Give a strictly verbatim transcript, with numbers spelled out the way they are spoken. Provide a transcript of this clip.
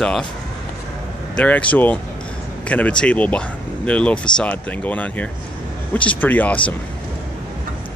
Off. Their actual kind of a table, their little facade thing going on here, which is pretty awesome.